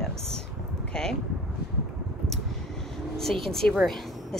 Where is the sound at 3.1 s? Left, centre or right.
Centre.